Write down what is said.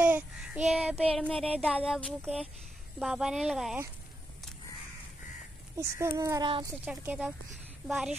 ये पेड़ मेरे दादा अबू के बाबा ने लगाया। इसको मैं आराम से चढ़ के तब बारिश।